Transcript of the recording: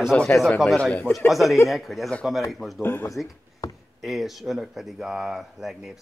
Na most ez a kamera itt most, az a lényeg, hogy ez a kamera itt most dolgozik, és önök pedig a legnépszerűbb.